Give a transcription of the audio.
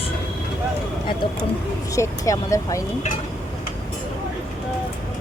এতক্ষণ শেক খেয়ে আমাদের হয়নি।